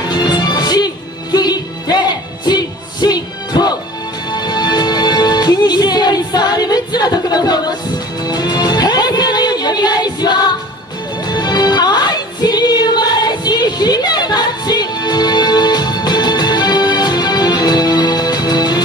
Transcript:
心、気、霊、地、心、こ。古より伝わる6つの徳目を持ち、平成の世によみがえりしは愛知に生まれし姫たち。